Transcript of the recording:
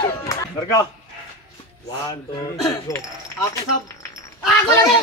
Larga. 1, 2, 3, go. Ako sab. Ako lagi.